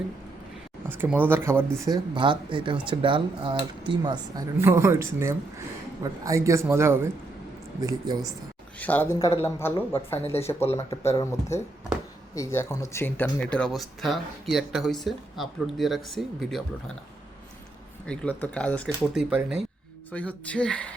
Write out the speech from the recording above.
আজকে মজাদার খাবার দিছে, ভাত, এটা হচ্ছে ডাল আর কি মাছ, I don't know its name, but I guess মজা হবে। দেখি কি অবস্থা। সারাদিন কাটালাম ভালো, বাট ফাইনালি এসে পড়লাম একটা প্যারার মধ্যে। এই যে এখন হচ্ছে ইন্টারনেটের অবস্থা কি একটা হয়েছে, আপলোড দিয়ে রাখছি, ভিডিও আপলোড হয় না। এইগুলো তো কাজ আজকে করতেই পারি নাই। তো এই হচ্ছে।